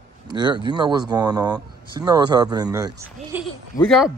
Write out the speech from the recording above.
Yeah, you know what's going on. She knows what's happening next. We got.